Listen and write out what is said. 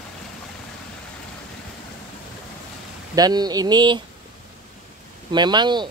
Dan ini memang